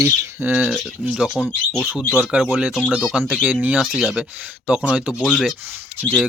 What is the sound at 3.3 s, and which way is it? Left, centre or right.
Speech, centre.